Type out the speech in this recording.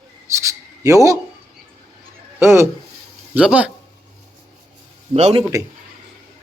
येऊ? हो, झोपा. ब्राउनी कुठे?